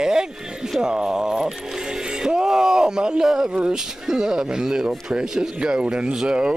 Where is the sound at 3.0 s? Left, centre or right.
Right.